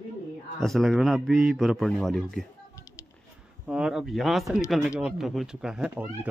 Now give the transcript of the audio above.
ऐसा लग रहा है ना अभी बर्फ़ पड़ने वाली होगी। और अब यहाँ से निकलने का वक्त हो चुका है और निकल।